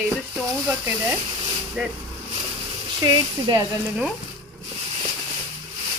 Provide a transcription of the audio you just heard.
ಇದು stone work ಇದೆ, shades ಇದೆ ಅದರಲ್ಲೂ.